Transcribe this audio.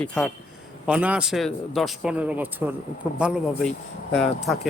খাট অনায়াসে 10-15 বছর খুব ভালোভাবেই থাকে।